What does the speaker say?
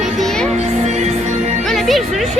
Hediye. Böyle bir sürü şey.